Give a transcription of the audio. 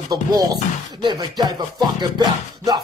The walls, never gave a fuck about nothing.